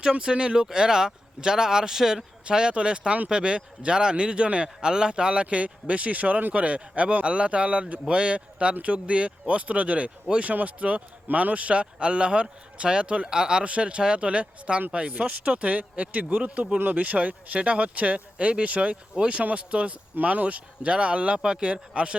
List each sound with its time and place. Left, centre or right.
0.1 s speech: centre